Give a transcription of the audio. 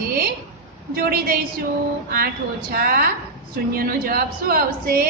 જોડી દઈશું. 8 ઓછા 0નો જવાબ શું આવશે?